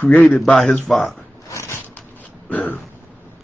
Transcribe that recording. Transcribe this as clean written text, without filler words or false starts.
Created by his Father.